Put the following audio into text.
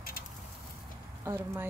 Out of my